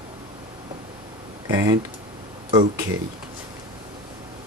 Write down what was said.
And OK.